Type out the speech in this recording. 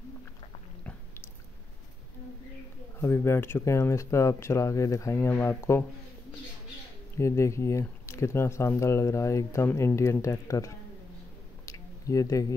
अभी बैठ चुके हैं हम इस पर, आप चला के दिखाएंगे हम आपको। ये देखिए कितना शानदार लग रहा है, एकदम इंडियन ट्रैक्टर। ये देखिए।